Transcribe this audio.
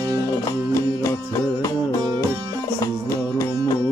Bir ateş sızlar.